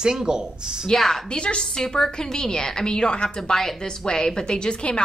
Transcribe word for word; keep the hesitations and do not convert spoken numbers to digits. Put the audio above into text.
Singles. Yeah, these are super convenient. I mean, you don't have to buy it this way, but they just came out.